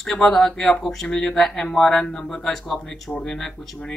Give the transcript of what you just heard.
उसके बाद आगे आपको ऑप्शन मिल जाता है MRN number का, इसको आपने छोड़ देना है, कुछ भी नहीं।